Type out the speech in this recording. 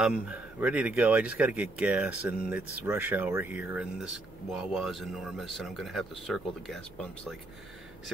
I'm ready to go. I just got to get gas, and it's rush hour here, and this Wawa is enormous, and I'm going to have to circle the gas pumps like